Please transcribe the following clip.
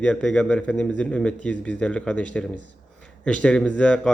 Diğer Peygamber Efendimizin ümmetiyiz biz değerli kardeşlerimiz. Eşlerimize